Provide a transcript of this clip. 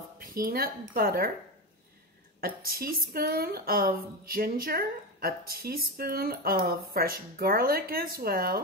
Peanut butter, a teaspoon of ginger, a teaspoon of fresh garlic as well.